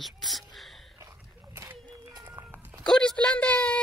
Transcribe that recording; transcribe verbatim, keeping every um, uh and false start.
Godis på landet!